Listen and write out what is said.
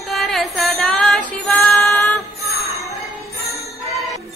Sadashiva.